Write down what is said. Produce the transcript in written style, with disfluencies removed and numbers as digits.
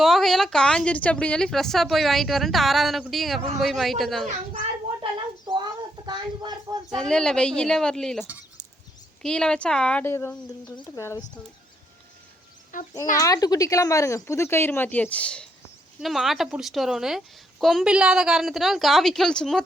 தோகையெல்லாம் காஞ்சிருச்சு அப்படின்னு சொல்லி ஃப்ரெஷ்ஷாக போய் வாங்கிட்டு வரேன்ட்டு ஆராதனை குட்டி எங்கள் அப்பா போய் வாங்கிட்டு வந்தாங்க. இல்லை இல்லை, வெயிலே வரல. கீழே வச்சா ஆடு எதுவும் தின்றுன்ட்டு மேலே வச்சுட்டாங்க. எங்கள் ஆட்டுக்குட்டிக்கெல்லாம் பாருங்க, புது கயிறு மாற்றியாச்சு. இன்னும் மாட்டை பிடிச்சிட்டு வரோன்னு. கொம்பு இல்லாத காரணத்தினால் காவிக்கல் சும்மா.